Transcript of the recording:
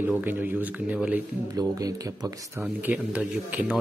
लोग हैं, जो यूज़ करने वाले लोग हैं, क्या पाकिस्तान के अंदर ये।